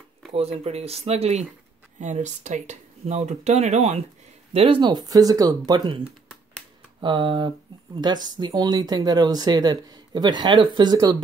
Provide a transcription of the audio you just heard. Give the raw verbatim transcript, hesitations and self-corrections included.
Goes in pretty snugly and it's tight. Now to turn it on, there is no physical button. Uh, that's the only thing that I will say, that if it had a physical